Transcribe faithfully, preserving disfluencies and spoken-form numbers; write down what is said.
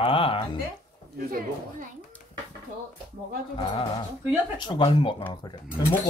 안 돼? 저 뭐가 아, 그 옆에 추갈못. 어, 그래. 먹고.